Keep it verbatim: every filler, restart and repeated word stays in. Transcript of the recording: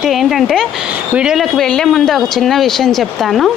ఏంటంటే వీడియోలోకి వెళ్ళే ముందు ఒక చిన్న విషయం చెప్తాను.